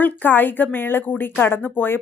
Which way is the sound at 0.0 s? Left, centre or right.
Left.